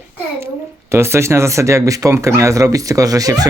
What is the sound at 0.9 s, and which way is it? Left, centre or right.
Speech, right.